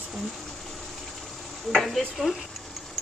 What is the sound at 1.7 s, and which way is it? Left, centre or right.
Stir, centre.